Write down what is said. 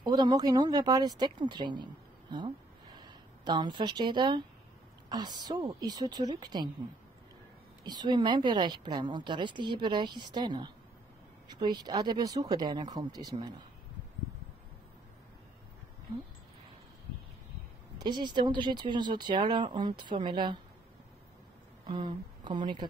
Oder mache ich nonverbales Deckentraining. Ja? Dann versteht er, ach so, ich soll zurückdenken. Ich soll in meinem Bereich bleiben und der restliche Bereich ist deiner. Sprich, auch der Besucher, der einer kommt, ist meiner. Das ist der Unterschied zwischen sozialer und formeller Kommunikation.